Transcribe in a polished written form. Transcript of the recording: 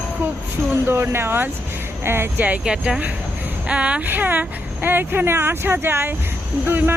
খুব সুন্দর নেওয়াজ জায়গাটা। হ্যাঁ, এখানে আসা যায় 2 মাস।